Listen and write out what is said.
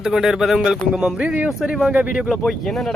கொண்டு இருப்பது உங்கள் குங்குமம் ரிவ்யூ. சரி வாங்க வீடியோக்குள்ள போய் என்ன.